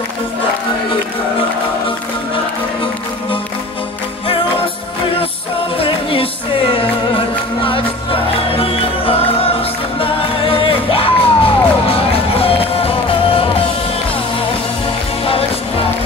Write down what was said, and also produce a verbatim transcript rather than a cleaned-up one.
It must be something you said. I just died in your arms tonight. I just died.